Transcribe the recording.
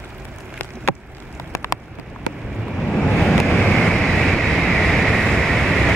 (no speech)